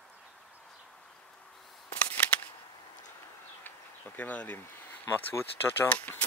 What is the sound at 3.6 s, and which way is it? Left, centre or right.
Insect, left.